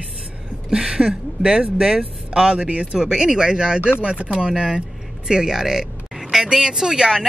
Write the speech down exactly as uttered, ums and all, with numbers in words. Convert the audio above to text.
That's, that's all it is to it. But anyways, y'all, I just want to come on down, tell y'all that. And then too, y'all,